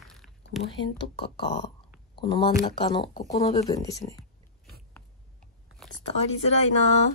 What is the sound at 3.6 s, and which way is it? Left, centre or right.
Speech, centre.